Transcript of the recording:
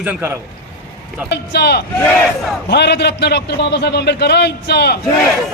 पूजन करावं. भारतरत्न डॉक्टर बाबासाहेब आंबेडकरांचा.